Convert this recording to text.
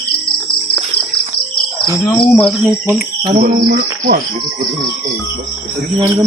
Sabi nga uma, ano mo kuwan? Sabi nga.